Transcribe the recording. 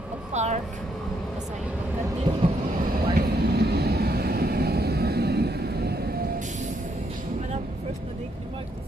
Mag-park. Kasi dito mag-park. Wala first na date ni Mark.